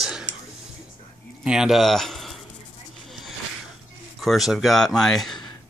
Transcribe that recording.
And of course I've got my